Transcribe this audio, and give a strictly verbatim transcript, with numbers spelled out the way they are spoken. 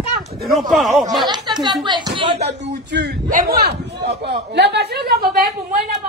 Non pas, oh, ma. Je te fais quoi ici? La nourriture. Et moi, le monsieur doit payer pour moi, il n'a pas.